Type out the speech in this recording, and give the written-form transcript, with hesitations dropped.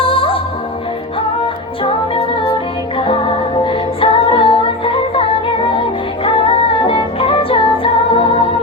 어쩌면 우리가 서로의 세상에 가득해져서.